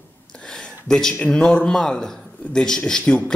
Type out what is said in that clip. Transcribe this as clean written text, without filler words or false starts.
Deci, normal, deci știu.